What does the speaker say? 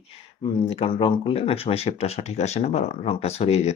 কারণ রং করলে অনেক সময় শেপটা সঠিক আসে না বা রংটা ছড়িয়ে যেতে।